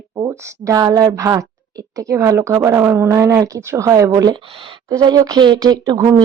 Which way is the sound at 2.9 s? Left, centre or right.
Right.